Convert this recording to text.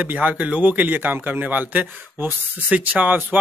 बिहार के लोगों के लिए काम करने वाले थे। वो शिक्षा और स्वास्थ्य।